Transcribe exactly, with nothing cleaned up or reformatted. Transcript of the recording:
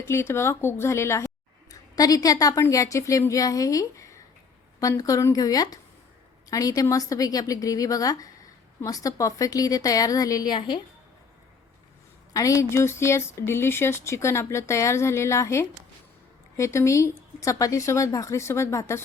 इथे बघा कुक झालेलं आहे. तर इथे आता आपण गॅसची फ्लेम जी आहे ही बंद करून घेऊयात. आणि इथे मस्तपैकी आपली ग्रेव्ही बघा मस्त परफेक्टली इथे तयार झालेली आहे आणि ज्युसियस डिलिशियस चिकन आपलं तयार झालेलं आहे. हे तुम्ही चपातीसोबत, भाकरीसोबत, भातासोबत.